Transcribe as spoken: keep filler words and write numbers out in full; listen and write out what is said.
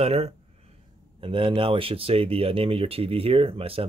Center. And then now I should say the uh, name of your T V here, my Samsung.